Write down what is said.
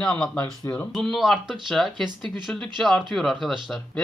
Anlatmak istiyorum. Uzunluğu arttıkça, kesiti küçüldükçe artıyor arkadaşlar. Ve